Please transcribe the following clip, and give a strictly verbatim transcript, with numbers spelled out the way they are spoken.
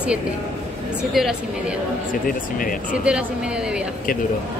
Siete. Siete horas y media. Siete horas y media. Siete horas y media de viaje. Qué duro.